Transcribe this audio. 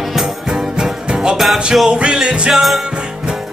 About your religion.